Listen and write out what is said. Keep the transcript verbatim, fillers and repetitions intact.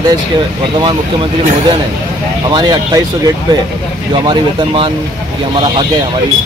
प्रदेश के वर्तमान मुख्यमंत्री महोदय ने हमारी अट्ठाईस सौ गेट पे जो हमारी वेतनमान की हमारा हक है, हमारी।